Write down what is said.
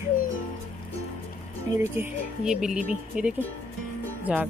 ये देखिए ये बिल्ली भी, ये देखिए जाग।